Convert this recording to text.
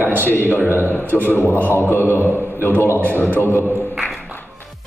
感谢一个人，就是我的好哥哥刘洲老师，周哥。